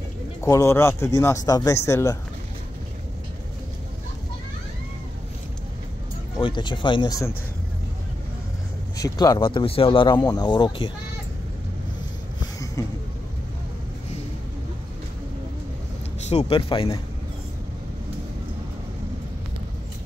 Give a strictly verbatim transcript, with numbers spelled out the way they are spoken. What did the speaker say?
Colorată din asta veselă. Uite ce faine sunt. Și clar, va trebui să iau la Ramona o rochie. Super faine.